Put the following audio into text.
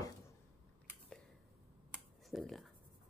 بسم الله.